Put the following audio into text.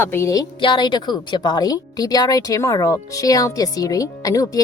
ပေးတဲ့ပြတိုက်တစ်ခုဖြစ်ပါတယ်။ဒီပြတိုက်ထဲမှာတော့ရှေးဟောင်းပစ္စည်းတွေအနုပ